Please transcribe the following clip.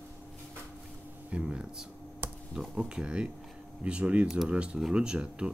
e mezzo. Do ok, visualizzo il resto dell'oggetto.